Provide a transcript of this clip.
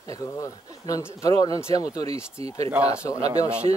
Ecco, però non siamo turisti per caso, l'abbiamo scelto.